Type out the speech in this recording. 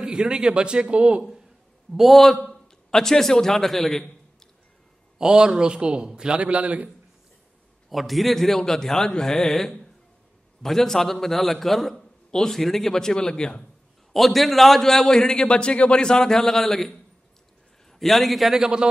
हिरणी के बच्चे को बहुत अच्छे से वो ध्यान रखने लगे और उसको खिलाने पिलाने लगे। और धीरे धीरे उनका ध्यान जो है भजन साधन में ना लगकर उस हिरणी के बच्चे में लग गया और दिन रात जो है वो हिरणी के बच्चे के ऊपर ही सारा ध्यान लगाने लगे। यानी कि कहने का मतलब।